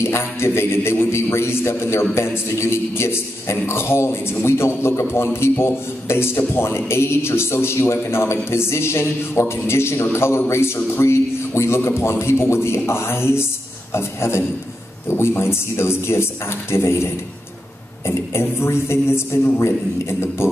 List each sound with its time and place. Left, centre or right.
0.0 s a man's voice: left